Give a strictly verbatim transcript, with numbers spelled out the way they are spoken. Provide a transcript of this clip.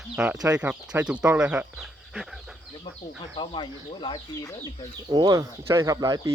ฮะใช่ครับ ใช่ถูกต้องเลยฮะ เดี๋ยวมาปลูกให้เขาใหม่อีกโอ้ยหลายปีแล้วนี่ก็ โอ้ใช่ครับหลายปี